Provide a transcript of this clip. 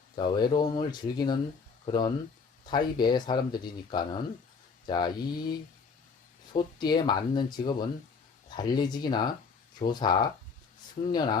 자, 외로움을 즐기는 그런 타입의 사람들이니까는, 자, 이 소띠에 맞는 직업은 관리직이나 교사, 승려나.